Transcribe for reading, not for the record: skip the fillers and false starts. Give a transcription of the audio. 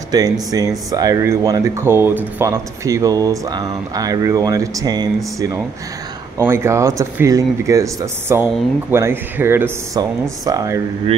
Dancing. I really wanted to go to the front of the peoples and I really wanted to dance. Oh my god, the feeling, because the song, when I hear the songs, I